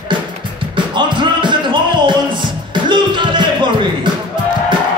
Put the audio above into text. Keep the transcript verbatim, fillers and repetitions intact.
On drums and horns, Luca Lepori.